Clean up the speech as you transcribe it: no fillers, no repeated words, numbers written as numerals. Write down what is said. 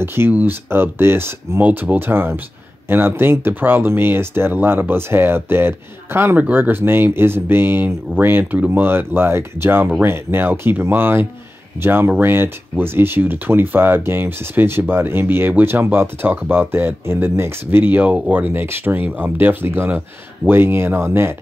Accused of this multiple times. And I think the problem is that a lot of us have that Conor McGregor's name isn't being ran through the mud like Ja Morant. Now, keep in mind, Ja Morant was issued a 25-game suspension by the NBA, which I'm about to talk about that in the next video or the next stream. I'm definitely going to weigh in on that.